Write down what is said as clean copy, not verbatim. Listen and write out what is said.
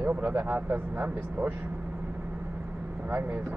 Jobbra, de hát ez nem biztos. Megnézzük.